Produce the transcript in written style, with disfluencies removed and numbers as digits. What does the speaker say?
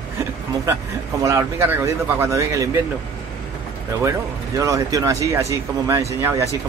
Como la hormiga recogiendo para cuando venga el invierno. Pero bueno, yo lo gestiono así, así como me ha enseñado y así como